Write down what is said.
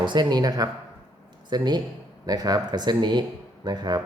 เส้นนี้นะครับ เส้นนี้นะครับกับเส้นนี้นะครับ